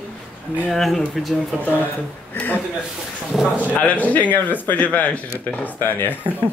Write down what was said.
Nie, no powiedziałem po tamto. Ale przysięgam, że spodziewałem się, że to się stanie.